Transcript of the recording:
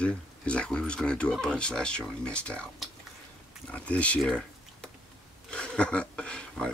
He's like, we was going to do a bunch last year and we missed out. Not this year. All right.